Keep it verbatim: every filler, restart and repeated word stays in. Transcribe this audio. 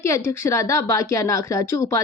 ಅಧ್ಯಕ್ಷರಾದ ಭಾಗ್ಯ ನಾಗರಾಜು, ಉಪಾ.